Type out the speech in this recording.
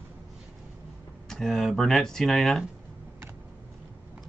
Burnett 299.